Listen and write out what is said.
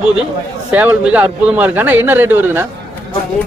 போது சேவல் மிக அற்புதமாக இருக்கு. ஆனால் என்ன ரேட்டு வருதுண்ணா?